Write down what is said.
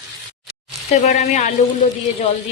তো এবার আমি আলুগুলো দিয়ে জল দিয়ে।